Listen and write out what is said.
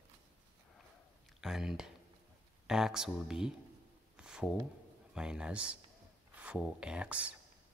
And x will be 4 minus 4x.